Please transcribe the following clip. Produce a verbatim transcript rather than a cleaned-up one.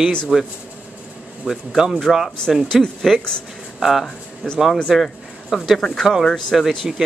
With, with gumdrops and toothpicks, uh, as long as they're of different colors so that you can.